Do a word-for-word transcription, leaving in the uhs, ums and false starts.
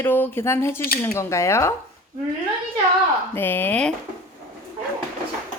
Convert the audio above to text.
로 계산해 주시는 건가요? 물론이죠. 네.